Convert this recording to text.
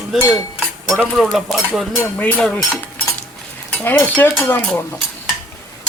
வந்து உடம்புல உள்ள பார்த்து வந்து மெயினாக ருசி, அதனால் சேர்த்து தான் போடணும்.